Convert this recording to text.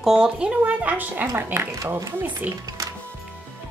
Gold. You know what? Actually, I might make it gold. Let me see.